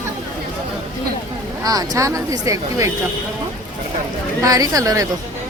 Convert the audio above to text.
हां, छानच दिसते, ॲक्टिव्ह एकदम. भारी कलर आहे तो.